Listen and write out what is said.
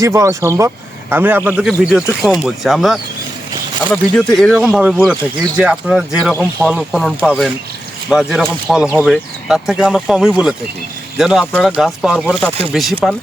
পাওয়া সম্ভব। আমি আপনাদেরকে ভিডিওতে কম বলছি। আমরা আমরা ভিডিওতে এরকমভাবে বলে থাকি যে আপনারা যেরকম ফলন পাবেন বা যেরকম ফল হবে তার থেকে আমরা কমই বলে থাকি, যেন আপনারা গাছ পাওয়ার পরে তার থেকে বেশি পান।